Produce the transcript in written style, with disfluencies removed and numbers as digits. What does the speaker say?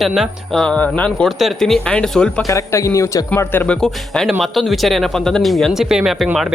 ನಾನು ಕೊಡ್ತಾ ಇರ್ತೀನಿ. ಆ್ಯಂಡ್ ಸ್ವಲ್ಪ ಕರೆಕ್ಟಾಗಿ ನೀವು ಚೆಕ್ ಮಾಡ್ತಾ ಇರಬೇಕು. ಆ್ಯಂಡ್ ಮತ್ತೊಂದು ವಿಚಾರ ಏನಪ್ಪ ಅಂತಂದ್ರೆ, ನೀವು NCPI mapping.